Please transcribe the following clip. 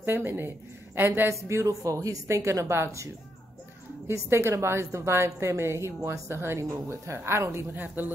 Feminine. And that's beautiful. He's thinking about you. He's thinking about his divine feminine. He wants to honeymoon with her. I don't even have to look.